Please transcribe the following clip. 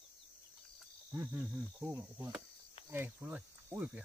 Khô mà khô. Đây, Phú ơi. Ui.